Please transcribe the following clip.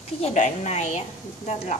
Cái giai đoạn này á, chúng ta lọc.